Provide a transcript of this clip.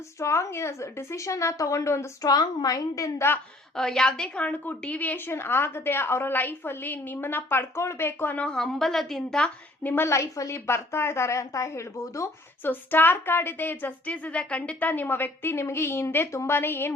Strong decision ತಗೊಂಡು, ಒಂದು strong mind ಇಂದ, ಯಾವುದೇ ಕಾರಣಕ್ಕೂ ಡಿವಿಯೇಷನ್ ಆಗದೆ ಅವರ ಲೈಫಲ್ಲಿ ನಿಮ್ಮನ್ನ ಪಡ್ಕೊಳ್ಬೇಕು ಅನ್ನೋ ಹಂಬಲದಿಂದ ನಿಮ್ಮ ಲೈಫಲ್ಲಿ ಬರ್ತಾ ಇದ್ದಾರೆ ಅಂತ ಹೇಳ್ಬೋದು. So star card ಇದೆ, ಜಸ್ಟಿಸ್ ಇದೆ. ಖಂಡಿತ ನಿಮ್ಮ ವ್ಯಕ್ತಿ ನಿಮಗೆ ಈ ಹಿಂದೆ ತುಂಬಾನೇ ಏನ್